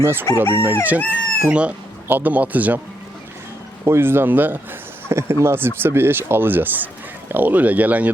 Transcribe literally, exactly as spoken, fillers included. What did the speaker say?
Kümes kurabilmek için buna adım atacağım. O yüzden de nasipse bir eş alacağız. Ya olur ya, gelen yıl.